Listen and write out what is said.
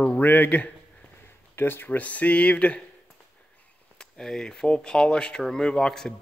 Rig just received a full polish to remove oxidation.